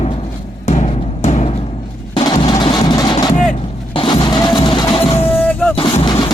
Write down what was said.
(no speech)